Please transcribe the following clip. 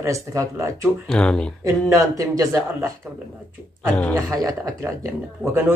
ያስተካክላችሁ። አሚን። እናንተም ጀዛ አላህ ይክፈልላችሁ። አዱኛ ሀያት አኪራ ጀነት ወገኖ።